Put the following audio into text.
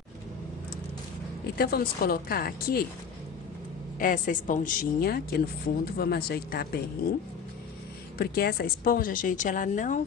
Então, vamos colocar aqui essa esponjinha aqui no fundo, vamos ajeitar bem. Porque essa esponja, gente, ela não